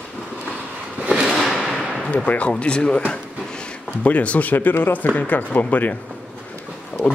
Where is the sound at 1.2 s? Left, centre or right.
Centre.